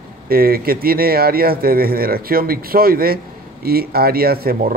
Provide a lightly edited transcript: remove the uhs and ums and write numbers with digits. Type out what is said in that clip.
Que tiene áreas de degeneración mixoide y áreas hemorrágicas.